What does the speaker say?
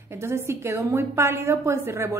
Entonces, si quedó muy pálido, pues